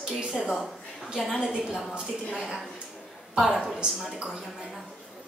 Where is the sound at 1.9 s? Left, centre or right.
Centre.